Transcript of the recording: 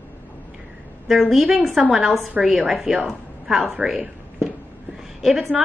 They're leaving someone else for you, I feel, pile 3. If it's not